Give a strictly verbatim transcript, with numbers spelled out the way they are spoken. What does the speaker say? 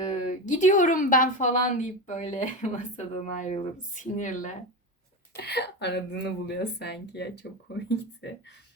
Gidiyorum ben falan deyip böyle masadan ayrılıp sinirle aradığını buluyor sanki ya, çok komikti.